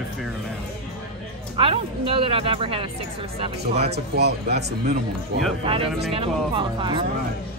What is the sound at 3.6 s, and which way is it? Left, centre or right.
Speech, right.